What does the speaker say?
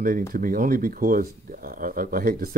To me only because I hate to say.